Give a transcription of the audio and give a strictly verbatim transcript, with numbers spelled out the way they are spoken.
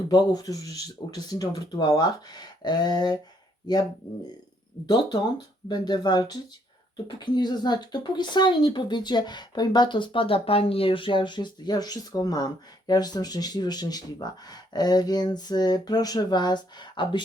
Bogów, którzy uczestniczą w rytuałach. E, ja dotąd będę walczyć, dopóki nie zaznacie, dopóki sami nie powiecie: Pani Beato, spada Pani, ja już, ja już, jest, ja już wszystko mam, ja już jestem szczęśliwy, szczęśliwa. E, więc proszę Was, abyście